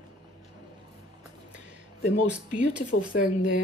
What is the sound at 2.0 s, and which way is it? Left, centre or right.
Speech, left.